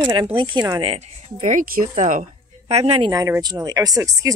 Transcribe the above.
I'm blanking on it. Very cute though. $5.99 originally. Oh, so excuse